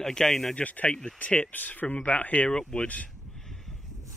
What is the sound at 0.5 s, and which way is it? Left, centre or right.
Speech, left.